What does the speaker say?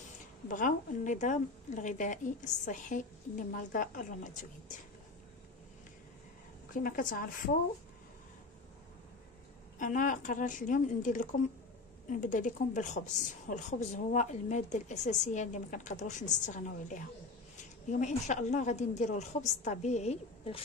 بغاو النظام الغذائي الصحي لمرضى الروماتويد. كما كتعرفوا أنا قررت اليوم ندير لكم، نبدا لكم بالخبز، والخبز هو المادة الأساسية اللي ما كنقدروش نستغناو عليها. اليوم ان شاء الله غادي نديروا الخبز طبيعي.